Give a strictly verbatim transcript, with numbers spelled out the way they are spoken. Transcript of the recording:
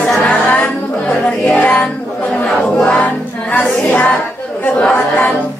Pengertian, pengetahuan, nasihat, kekuatan.